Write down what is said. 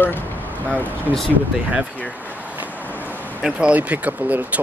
Now I'm just gonna see what they have here and probably pick up a little.